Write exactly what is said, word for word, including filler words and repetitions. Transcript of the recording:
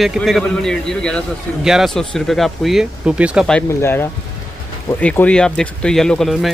कितने का? One eight zero, ग्यारह सौ अस्सी। ग्यारह सौ अस्सी रुपये का आपको ये टू पीस का पाइप मिल जाएगा। और एक और ये आप देख सकते हो येलो कलर में।